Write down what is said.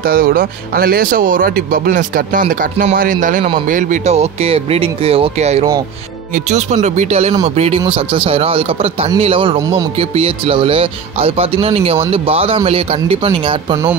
விடும். ஆனால் லேசாக ஒரு வாட்டி பபுள்னஸ் கட்டினா அந்த கட்டின மாதிரி இருந்தாலே நம்ம மேல் பீட்டா ஓகே, ப்ரீடிங்க்கு ஓகே ஆயிரும். நீங்கள் சூஸ் பண்ணுற பீட்டாலே நம்ம ப்ரீடிங்கும் சக்ஸஸ் ஆயிரும். அதுக்கப்புறம் தண்ணி லெவல் ரொம்ப முக்கியம், பிஹெச் லெவலு. அது பார்த்திங்கன்னா நீங்கள் வந்து பாதாம் இலையை கண்டிப்பாக நீங்கள் ஆட் பண்ணணும்.